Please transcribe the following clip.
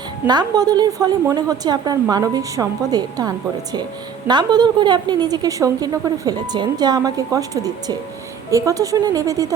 নাম বদলের ফলে মনে হচ্ছে আপনার মানবিক সম্পদে টান পড়েছে। নাম বদল করে আপনি নিজেকে সংকীর্ণ করে ফেলেছেন, যা আমাকে কষ্ট দিচ্ছে। একথা শুনে নিবেদিতা।